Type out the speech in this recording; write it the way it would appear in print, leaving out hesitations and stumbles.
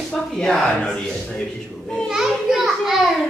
Pakje. Ja, nou die is nou eventjes wel.